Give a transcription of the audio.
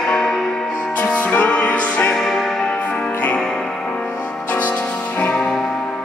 To throw yourself again, just to feel.